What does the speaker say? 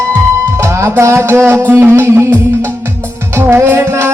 বাবা যদি হয় না।